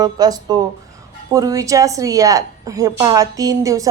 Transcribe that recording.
असतो. पूर्वीच्या स्त्रिया हे पहा 3 दिवसा.